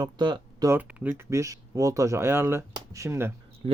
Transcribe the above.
1.4'lük bir voltajı ayarlı. Şimdi.